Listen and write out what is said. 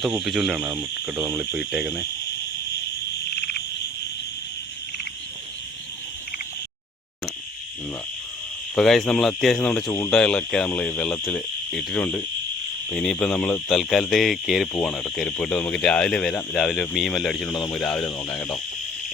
കുപ്പിച്ചുകൊണ്ടാണ് കേട്ടോ നമ്മളിപ്പോൾ ഇട്ടേക്കുന്നത്. അപ്പോൾ ഗൈസ്, നമ്മൾ അത്യാവശ്യം നമ്മുടെ ചൂണ്ടകളൊക്കെ നമ്മൾ വെള്ളത്തിൽ ഇട്ടിട്ടുണ്ട്. അപ്പോൾ ഇനിയിപ്പോൾ നമ്മൾ തൽക്കാലത്തേക്ക് കയറി പോവാണ് കേട്ടോ. കയറി പോയിട്ട് നമുക്ക് രാവിലെ വരാം. രാവിലെ മീൻ വല്ലതും അടിച്ചിട്ടുണ്ടോ നമുക്ക് രാവിലെ നോക്കാം കേട്ടോ.